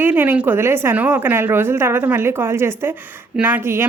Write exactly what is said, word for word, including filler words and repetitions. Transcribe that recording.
నేను ఇంక వదిలేశాను. ఒక నెల రోజుల తర్వాత మళ్ళీ కాల్ చేస్తే నాకు ఈఎం.